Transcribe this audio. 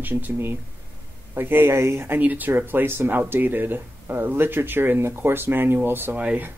Mentioned to me, like, hey, I needed to replace some outdated literature in the course manual, so I